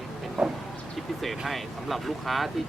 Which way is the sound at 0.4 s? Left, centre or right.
Centre.